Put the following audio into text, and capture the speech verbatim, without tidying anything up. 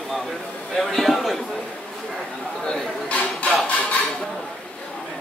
എവിടെയാ?